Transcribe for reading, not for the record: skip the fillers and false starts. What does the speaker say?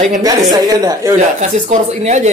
Nggak ada saingan ya. Ya udah. Kasih skor ini aja.